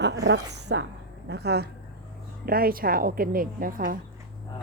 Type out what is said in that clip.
รักษานะคะ ไร่ชาออร์แกนิกนะคะ